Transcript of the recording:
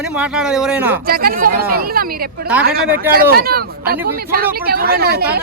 అని మాట్లాడాలి ఎవరైనా. జగన్ సొమ్ము తినలేదా మీరు ఎప్పుడు? తాకట్టు పెట్టాడు. జగన్ డబ్బు మీ ఫ్యామిలీకి ఎవరు? చూడండి.